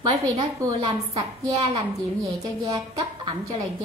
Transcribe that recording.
Bởi vì nó vừa làm sạch da, làm dịu nhẹ cho da, cấp ẩm cho làn da.